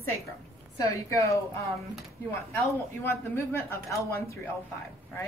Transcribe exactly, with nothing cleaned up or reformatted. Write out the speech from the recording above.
Sacrum. So you go, um, you want L, you want the movement of L one through L five, right?